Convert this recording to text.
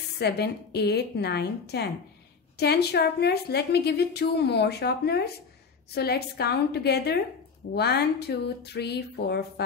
7, 8, 9, 10. 10 sharpeners. Let me give you two more sharpeners. So let's count together. 1, 2, 3, 4, 5.